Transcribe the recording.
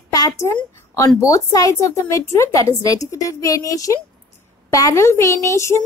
Pattern on both sides of the midrib, that is reticulated venation. Parallel venation